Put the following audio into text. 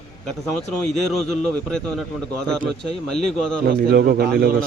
గత సంవత్సరం ఇదే రోజుల్లో విపరీతమైనటువంటి గోదావరిలు వచ్చాయి. మళ్ళీ గోదావరి.